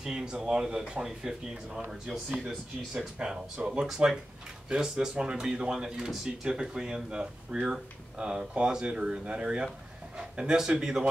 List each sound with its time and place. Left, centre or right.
0.0 s speech: centre
3.2 s speech: centre